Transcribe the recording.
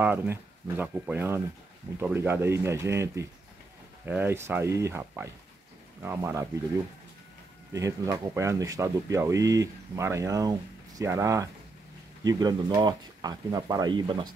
Né? Nos acompanhando. Muito obrigado aí, minha gente. É isso aí, rapaz. É uma maravilha, viu? Tem gente nos acompanhando no estado do Piauí, Maranhão, Ceará, Rio Grande do Norte, aqui na Paraíba, na